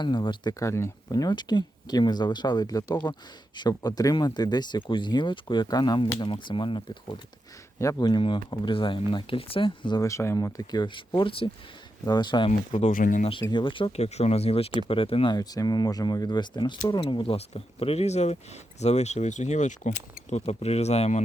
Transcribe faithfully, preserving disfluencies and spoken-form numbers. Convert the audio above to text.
Вертикальні пеньочки, які ми залишали для того, щоб отримати десь якусь гілочку, яка нам буде максимально підходити. Яблуню ми обрізаємо на кільце, залишаємо такі ось шпорці, залишаємо продовження наших гілочок. Якщо у нас гілочки перетинаються і ми можемо відвести на сторону, будь ласка, прирізали, залишили цю гілочку, тут прирізаємо.